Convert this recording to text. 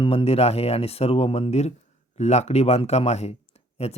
मंदिर आहे आणि सर्व मंदिर लाकडी बांधकाम आहे. याचा.